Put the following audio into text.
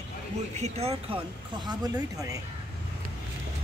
মোৰ ভিতৰখন খহাবলৈ ধৰে।